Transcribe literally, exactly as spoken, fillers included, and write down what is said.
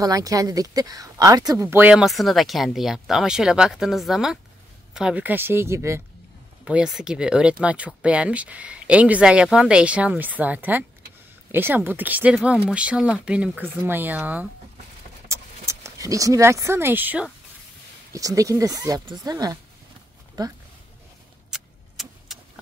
Falan kendi dikti. Artı bu boyamasını da kendi yaptı. Ama şöyle baktığınız zaman fabrika şeyi gibi, boyası gibi. Öğretmen çok beğenmiş. En güzel yapan da Eyşan'mış zaten. Eyşan bu dikişleri falan maşallah benim kızıma ya. Şunun içini bir açsana Eşo. İçindekini de siz yaptınız değil mi? Bak.